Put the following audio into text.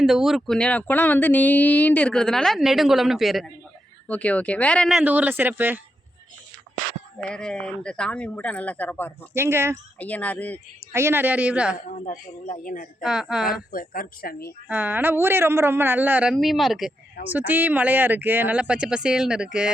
இந்த ஊருக்கு குளம் வந்து நீண்டு இருக்கிறதுனால நெடுங்குளம்னு பேர். Okay okay. வேற என்ன இந்த ஊரில் சிறப்பு? வேற இந்த சாமி கும்பிட்டா நல்லா சிறப்பாக இருக்கும். எங்க? ஐயனார். ஐயனார் யார்? இவரா? அந்த உள்ள ஐயனார். ஆ ஆ. கருப்புசாமி. ஆனால் ஊரே ரொம்ப ரொம்ப நல்லா ரம்மியமாக இருக்குது. சுற்றி மலையாக இருக்குது, நல்லா பச்சை பசேல்னு இருக்குது.